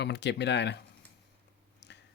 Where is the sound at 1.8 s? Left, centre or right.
Left.